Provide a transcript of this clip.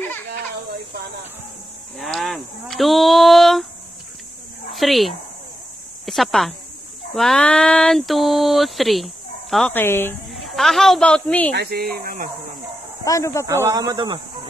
Yan. 2, 3. Isa pa. 1, 2, 3. Okay. Ah, how about me? Ay, si Mama. Si Mama. Paano ba po? Hawakan mo to, Ma.